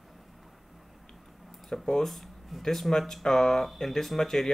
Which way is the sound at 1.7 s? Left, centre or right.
Centre.